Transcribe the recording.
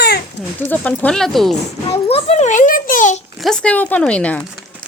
तुझं पण खोल ना तू. ओपन होईल ना ते. कस काय ओपन होईना?